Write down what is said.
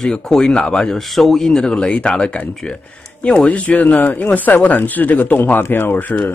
是一个扩音喇叭，就是收音的这个雷达的感觉。因为我就觉得呢，因为赛博坦志这个动画片，我是。